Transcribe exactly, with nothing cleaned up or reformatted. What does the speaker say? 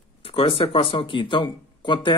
Ficou essa equação aqui. Então, quanto é